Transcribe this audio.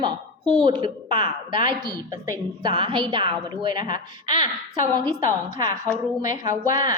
หมอพูดหรือเปล่าได้กี่เปอร์เซ็นต์จ้าให้ดาวมาด้วยนะคะอ่ะชาวกองที่สองค่ะเขารู้ไหมคะว่า